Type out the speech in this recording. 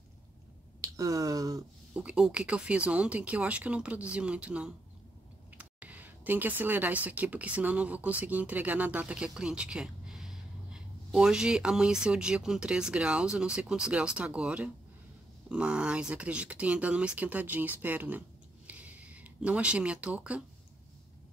O que que eu fiz ontem, que eu acho que eu não produzi muito, não. Tem que acelerar isso aqui, porque senão eu não vou conseguir entregar na data que a cliente quer. Hoje amanheceu o dia com 3 graus, eu não sei quantos graus tá agora, mas acredito que tenha dado uma esquentadinha, espero, né? Não achei minha touca.